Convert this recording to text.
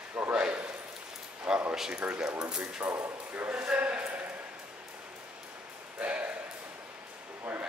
Go right. Uh-oh, she heard that. We're in big trouble. Go. Back. Good boy,